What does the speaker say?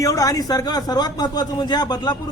एवढं आणि सर्वात महत्वाचं म्हणजे हा बदलापूर.